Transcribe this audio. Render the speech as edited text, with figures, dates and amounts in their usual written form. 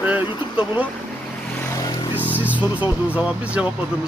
YouTube da bunu siz soru sorduğunuz zaman biz cevapladığımız